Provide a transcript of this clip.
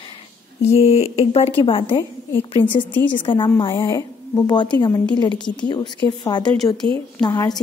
ये एक बार की बात है, एक प्रिंसेस थी जिसका नाम माया है। वो बहुत ही घमंडी लड़की थी। उसके फादर जो थे नाहर।